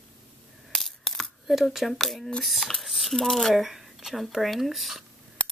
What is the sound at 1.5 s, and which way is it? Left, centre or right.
Speech, centre.